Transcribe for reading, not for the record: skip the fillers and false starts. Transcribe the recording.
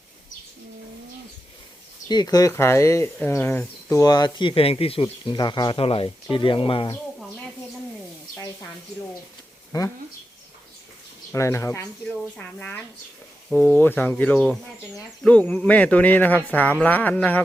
ที่เคยขายตัวที่แพงที่สุดราคาเท่าไหร่ที่เลี้ยงมา ลูกของแม่เพชรน้ำหนึ่งไป3 กิโล ฮะอะไรนะครับ 3 กิโล3 ล้าน โอ้3 กิโล แม่ตัวเนี้ย ลูกแม่ตัวนี้นะครับ3 ล้านนะครับ